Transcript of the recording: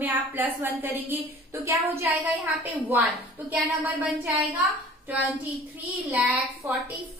में आप +1 करेंगे तो क्या हो जाएगा यहाँ पे 1, तो क्या नंबर बन जाएगा 23,45।